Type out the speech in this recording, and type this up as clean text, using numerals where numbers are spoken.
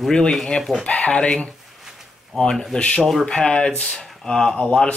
Really ample padding on the shoulder pads. A lot of